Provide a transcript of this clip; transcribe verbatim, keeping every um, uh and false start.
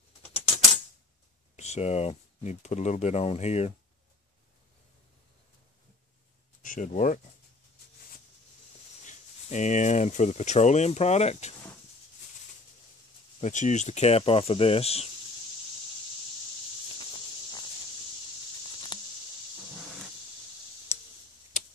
So need to put a little bit on here. Should work. And for the petroleum product, let's use the cap off of this.